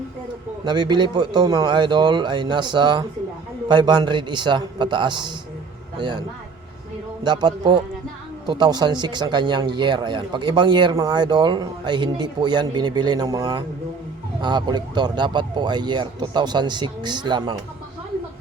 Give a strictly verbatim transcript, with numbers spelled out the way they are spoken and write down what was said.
Nabibili po ito, mga idol, ay nasa five hundred isa pataas. Ayan. Dapat po two thousand six ang kanyang year. Ayan. Pag ibang year, mga idol, ay hindi po yan binibili ng mga uh, kolektor. Dapat po ay year two thousand six lamang.